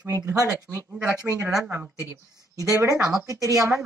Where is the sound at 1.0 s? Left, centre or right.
Right.